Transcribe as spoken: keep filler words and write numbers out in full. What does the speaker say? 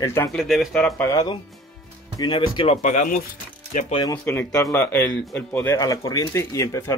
El tankless debe estar apagado y una vez que lo apagamos ya podemos conectar la, el, el poder a la corriente y empezar.